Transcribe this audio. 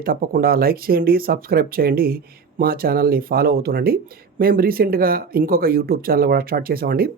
తప్పకుండా లైక్ చేయండి, సబ్స్క్రైబ్ చేయండి, మా ఛానల్ని ఫాలో అవుతుండండి. మేము రీసెంట్గా ఇంకొక యూట్యూబ్ ఛానల్ కూడా స్టార్ట్ చేసామండి.